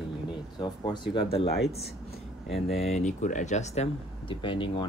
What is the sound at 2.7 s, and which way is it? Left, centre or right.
Speech, left.